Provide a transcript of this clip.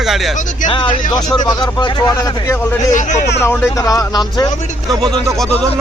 গাড়ি আছে? হ্যাঁ, যশোর বাঘারপাড়া চুয়াডাঙ্গা থেকে অলরেডি এই প্রথম রাউন্ডেই তারা নামছে। তো পর্যন্ত কতজন?